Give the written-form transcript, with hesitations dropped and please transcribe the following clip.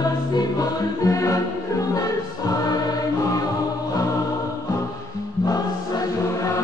Así por dentro del sueño. Vas a llorar.